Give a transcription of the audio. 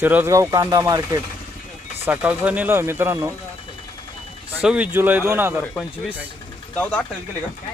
शिरसगाव कांदा मार्केट सकाळचा निलाव मित्रांनो, 26 जुलै 2025. 14 28 गेले का?